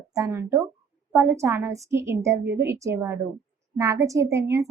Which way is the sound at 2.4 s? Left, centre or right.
Right.